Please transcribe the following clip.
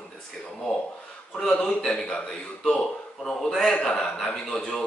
ですけども、これはどういった意味かというと、この穏やかな波の状